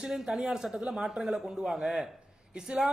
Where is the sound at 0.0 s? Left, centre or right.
Centre.